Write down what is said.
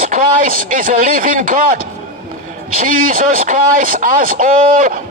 Christ is a living God. Jesus Christ has all.